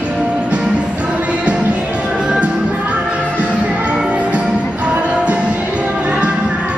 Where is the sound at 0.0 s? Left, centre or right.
Right.